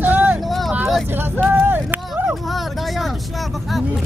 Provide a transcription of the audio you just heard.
Kinuha, kinuha, daya. Joshua, back up.